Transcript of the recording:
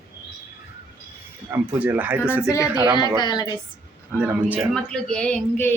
ನಮ್ಮ ಪೂಜೆ ಎಲ್ಲ ಆಯ್ತು ಸದ್ಯಕ್ಕೆ, ಆರಾಮಾಗಿ. ಒಂದಿನ ಮುಂಚೆ. ಹೆಣ್ಮಕ್ಳಿಗೆ ಹೆಂಗೆ.